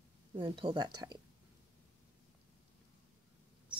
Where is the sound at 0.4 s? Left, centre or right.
Right.